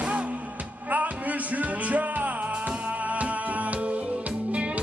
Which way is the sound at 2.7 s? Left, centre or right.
Right.